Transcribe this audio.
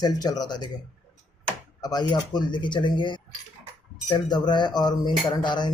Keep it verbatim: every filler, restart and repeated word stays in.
Self चल रहा था, देखें। अब आइए आपको लेके चलेंगे, सेल्फ दब रहा है और मेन करंट आ रहा है।